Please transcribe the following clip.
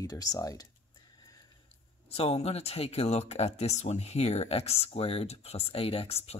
Either side. So I'm going to take a look at this one here, x squared plus 8x plus